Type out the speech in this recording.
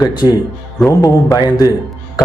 தங்கச்சி ரொம்பவும் பயந்து.